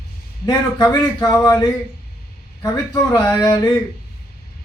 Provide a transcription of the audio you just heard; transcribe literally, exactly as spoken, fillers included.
నేను కవిని కావాలి, కవిత్వం రాయాలి.